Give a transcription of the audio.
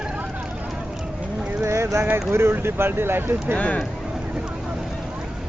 এই জায়গায় ঘুরে উল্টি পাল্টি লাইট। হ্যাঁ।